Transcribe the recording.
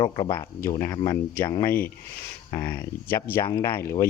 รคระบาดอยู่นะครับ มันยังไม่ ยับยั้งได้หรือว่า